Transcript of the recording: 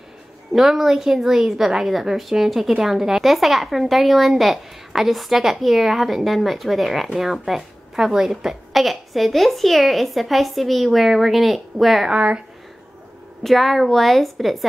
Normally Kinsleigh's book bag is up, but she's gonna take it down today. This I got from 31 that I just stuck up here. I haven't done much with it right now, but probably to put. Okay, so this here is supposed to be where our dryer was, but it's